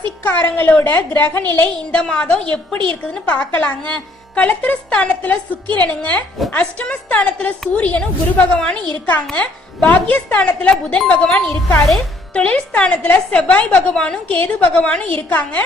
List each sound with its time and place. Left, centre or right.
0.3 s a woman's voice: left